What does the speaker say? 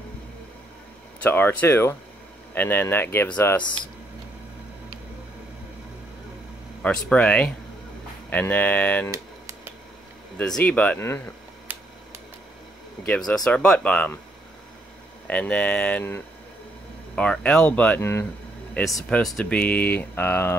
To R2, and then that gives us our spray, and then the Z button gives us our butt bomb, and then our L button is supposed to be